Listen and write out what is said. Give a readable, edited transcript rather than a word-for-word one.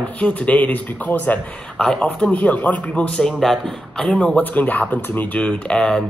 I'm here today, it is because that I often hear a lot of people saying that I don't know what's going to happen to me, dude, and